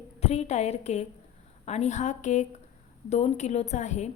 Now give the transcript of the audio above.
3 tyre cake आणि हा cake 2 किलोचा आहे.